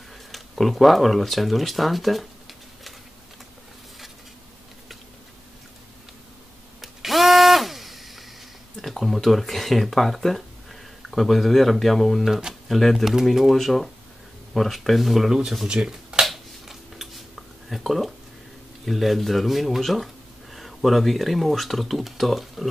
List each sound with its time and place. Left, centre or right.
0.3 s speech: centre
6.8 s a sound: centre
8.7 s speech: centre
15.6 s speech: right
15.9 s finger snapping: centre
16.3 s a sound: centre
18.9 s speech: centre